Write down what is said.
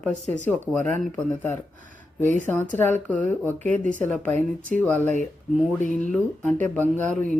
తపస్సు చేసి ఒక వరాన్ని పొందుతారు. 1000 సంవత్సరాలకు ఒకే దిశలో పయనించి వాళ్ళ 3 ఇండ్లు అంటే బంగారు.